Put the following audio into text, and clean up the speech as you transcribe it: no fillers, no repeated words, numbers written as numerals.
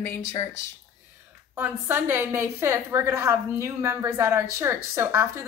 Main church. On Sunday, May 5th, we're going to have new members at our church. So after